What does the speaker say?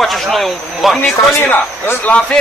Facem și noi un ban. Nicolina, la fel.